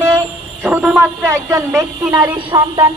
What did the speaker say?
শুধুমাত্র একজন ব্যক্তি নারীর সন্তান।